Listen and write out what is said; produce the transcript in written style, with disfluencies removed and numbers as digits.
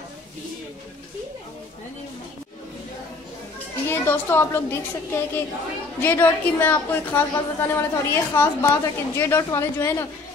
ये दोस्तों आप लोग देख सकते हैं कि जे डॉट की मैं आपको एक ख़ास बात बताने वाला था, और ये ख़ास बात है कि जे डॉट वाले जो है ना।